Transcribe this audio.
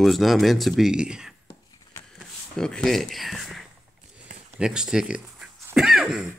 Was not meant to be. Okay. Next ticket.